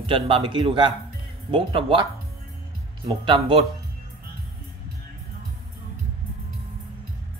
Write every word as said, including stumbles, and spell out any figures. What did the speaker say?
Trên ba mươi ki lô gam, bốn trăm oát, một trăm vôn.